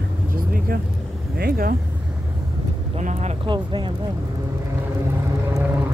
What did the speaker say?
Just be careful. There you go. Don't know how to close the damn door.